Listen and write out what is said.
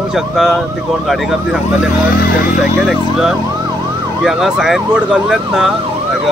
शकता ती कोण गाडयेकार ती सांगताले हांगा सेकंड एक्सिडंट की हांगा सायन बोर्ड कसलेच ना.